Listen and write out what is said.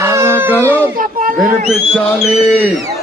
గళం వినిపించాలి.